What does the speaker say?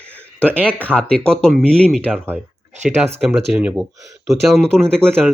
তো এক হাতে কত মিলিমিটার হয় সেটা আজকে আমরা জেনে নেব। তো চ্যানেল নতুন হয়ে থাকলে চ্যানেল।